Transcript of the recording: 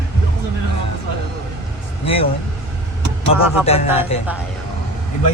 Ngayon, mapupunta na natin. Tayo. Iba.